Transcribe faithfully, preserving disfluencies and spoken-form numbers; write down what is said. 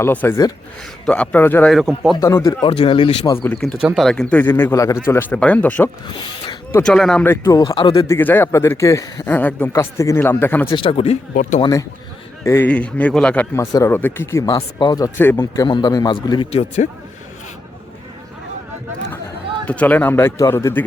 ভালো সাইজের। তো আপনারা যারা এরকম পদ্মা নদীর অরিজিনাল ইলিশ মাছগুলি কিনতে চান, তারা কিন্তু এই যে মেঘুলাঘাটে চলে আসতে পারেন দর্শক। তো চলেন আমরা একটু আড়তের দিকে যাই, আপনাদেরকে আহ, একদম কাছ থেকে নিলাম, দেখানোর চেষ্টা করি বর্তমানে এই মেঘুলাঘাট মাছের আড়তে কী কী মাছ পাওয়া যাচ্ছে এবং কেমন দামে মাছগুলি বিক্রি হচ্ছে। তো চলেন আমরা একটু আড়তের দিকে।